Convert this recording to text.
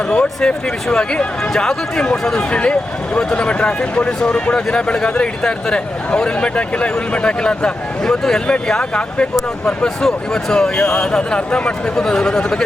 Road safety ವಿಷಯವಾಗಿ ಜಾಗೃತಿ ಮೂಡಿಸೋ ದೃಷ್ಟಿಯಲ್ಲಿ ಇವತ್ತು ನಮ್ಮ ಟ್ರಾಫಿಕ್ ಪೊಲೀಸ್ ಅವರು ಕೂಡ ದಿನ ಬೆಳಗಾದ್ರೆ ಹಿಡಿತಾ ಇರ್ತಾರೆ, ಅವ್ರು ಹೆಲ್ಮೆಟ್ ಹಾಕಿಲ್ಲ, ಇವ್ರು ಹೆಲ್ಮೆಟ್ ಹಾಕಿಲ್ಲ ಅಂತ. ಇವತ್ತು ಹೆಲ್ಮೆಟ್ ಯಾಕೆ ಹಾಕಬೇಕು ಅನ್ನೋ ಒಂದು ಪರ್ಪಸ್ಸು ಇವತ್ತು ಅದನ್ನು ಅರ್ಥ ಮಾಡಿಸ್ಬೇಕು, ಅದ್ರ ಬಗ್ಗೆ.